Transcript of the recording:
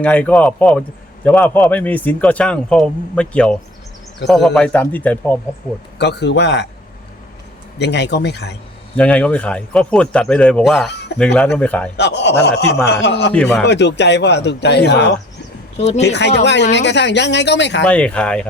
ไงก็พ่อจะว่าพ่อไม่มีศีลก็ช่าง พ่อไม่เกี่ยว พ่อก็ไปตามที่ใจพ่อพ่อพูด ก็คือว่า ยังไงก็ไม่ขาย ยังไงก็ไม่ขาย ก็พูดตัดไปเลยบอกว่า1 ล้านก็ไม่ขายนั่นแหละที่มา โอ้ยถูกใจพ่อถูกใจ ที่มา เอา สูตรนี้ ถึงใครจะว่ายังไงก็ช่างยังไงก็ไม่ขาย ไม่ขายครับ